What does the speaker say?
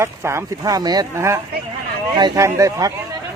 สัก35 เมตรนะฮะ ให้ท่านได้พัก